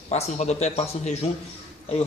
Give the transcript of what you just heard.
Passa no rodapé, passa no rejunte. Aí eu